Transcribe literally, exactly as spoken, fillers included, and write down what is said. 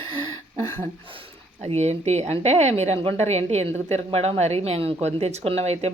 అది ఏంటి అంటే మీరు అనుకుంటారు ఏంటి ఎందుకు తిరగబడడం, మరి మేము కొని తెచ్చుకున్నవైతే.